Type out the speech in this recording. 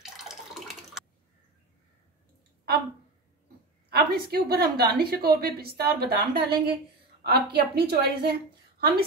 अब इसके ऊपर हम गार्निश के तौर पे पिस्ता और बादाम डालेंगे, आपकी अपनी चॉइस है। हम।